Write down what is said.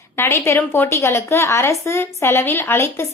நடைபெறும் போட்டிகளுக்கு அரசு செலவில் அழைத்து.